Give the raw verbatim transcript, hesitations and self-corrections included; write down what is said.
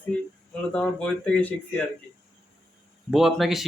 মূলত আমার বইয়ের থেকে শিখছি আর কি। বউ আপনাকে।